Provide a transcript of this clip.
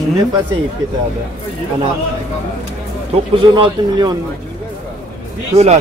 Shunday fasayib ketadi. Ana 916 million to'lash.